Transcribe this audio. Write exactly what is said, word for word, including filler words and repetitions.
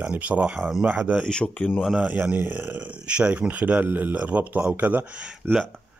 يعني بصراحة ما حدا يشك انه أنا يعني شايف من خلال الربطة أو كذا، لا.